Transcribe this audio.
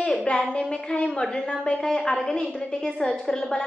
Brand name එකයි model number එකයි අරගෙන ඉන්ටර්නෙට් එකේ සර්ච් කරලා බලන්න.